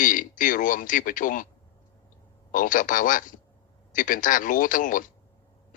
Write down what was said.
ที่รวมที่ประชุม ของสภาวะ ที่เป็นธาตุรู้ทั้งหมด